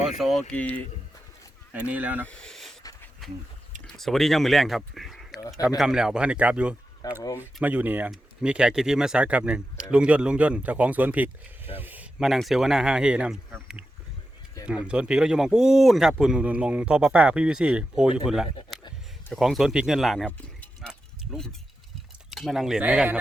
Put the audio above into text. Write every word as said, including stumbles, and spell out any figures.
โซกี ไอ้นี่แล้วเนาะ สวัสดียามมื้อแรงครับ คำคำแล้วบ่ทันได้กลับอยู่ ครับผม มาอยู่นี่มีแขกกิที่มาสักครับนี่ลุงย่นลุงย่นเจ้าของสวนพริก ครับ มานั่งเสวนาห้าเฮนํ อืมสวนพริกเราอยู่หมองปูนครับพุ่นพุ่นหมองท่อประปาพีวีซีโพอยู่พุ่นละ เจ้าของสวนพริกเงินล้านครับ ลุง มานั่งเหรียญด้วยกันครับ